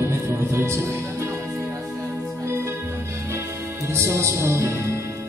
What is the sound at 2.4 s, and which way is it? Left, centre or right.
Music, right.